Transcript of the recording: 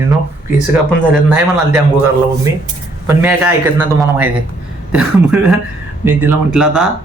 No, केस का पण झाल्यात. नाही म्हणाल ते आंघोळ करायला मम्मी, पण मी काय ऐकत नाही, तुम्हाला माहिती आहे. त्यामुळे मी तिला म्हटलं आता.